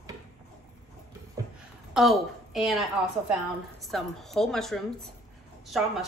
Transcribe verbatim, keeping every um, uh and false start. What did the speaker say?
Oh, and I also found some whole mushrooms, straw mushrooms.